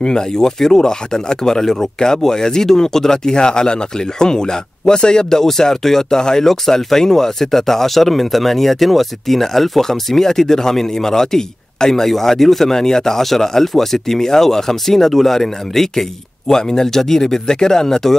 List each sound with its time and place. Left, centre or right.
0.0 s speech: left